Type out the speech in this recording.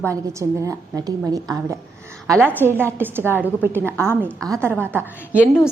కుటుంబానికి చెందిన నటీమణి ఆవిడ. అలా చైల్డ్ ఆర్టిస్ట్గా అడుగుపెట్టిన ఆమె ఆ తర్వాత ఎన్నో